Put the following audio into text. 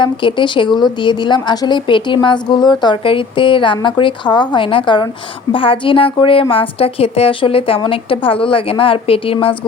কেটে সেগুলো দিয়ে দিলাম। আসলে এই পেটির মাছগুলো তরকারিতে রান্না করে খাওয়া হয় না, কারণ ভাজি না করে মাছটা খেতে আসলে তেমন একটা ভালো লাগে না। আর পেটির মাছগুলো।